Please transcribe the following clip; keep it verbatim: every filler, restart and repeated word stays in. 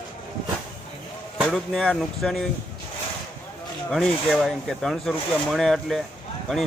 ખેડૂતને આ નુકસાની ઘણી કહેવાય, એમ કે ત્રણસો રૂપિયા મળે એટલે ઘણી.